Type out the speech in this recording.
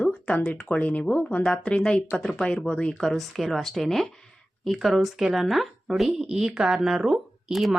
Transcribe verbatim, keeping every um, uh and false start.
ತಂದಿಟ್ಕೊಳ್ಳಿ ನೀವು. ಒಂದು ಹತ್ತರಿಂದ ಇಪ್ಪತ್ತು ರೂಪಾಯಿ ಇರ್ಬೋದು ಈ ಕರು ಸ್ಕೇಲು ಅಷ್ಟೇ. ಈ ಕರು ಸ್ಕೇಲನ್ನು ನೋಡಿ, ಈ ಕಾರ್ನರು ಈ.